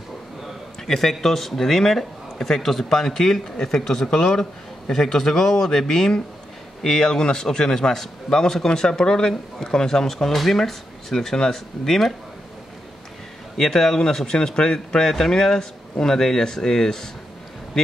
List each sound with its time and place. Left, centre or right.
0.8 s speech: centre
13.6 s speech: centre